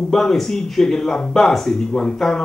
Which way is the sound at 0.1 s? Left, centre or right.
Centre.